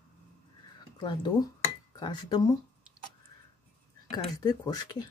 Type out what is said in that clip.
Кладу каждой кошке.